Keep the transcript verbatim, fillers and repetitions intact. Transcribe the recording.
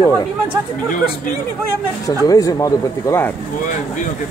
Ma vi mangiate i porcospini voi a mercato? Sangiovese in modo particolare. È un vino che